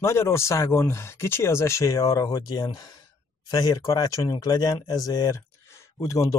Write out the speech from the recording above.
Magyarországon kicsi az esélye arra, hogy ilyen fehér karácsonyunk legyen, ezért úgy gondoltam,